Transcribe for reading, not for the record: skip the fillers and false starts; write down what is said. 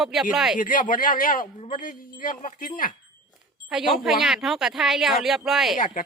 บเรียบร้อย ฉีดเรียบหมดแล้วแล้วไม่ได้เรื่องวัคซีนน่ะ พยงพยาธิเฮากะทายแล้วเรียบร้อย พยาธิก็